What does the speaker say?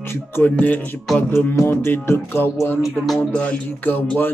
Tu connais, j'ai pas demandé de Kawan, demande à Liga One.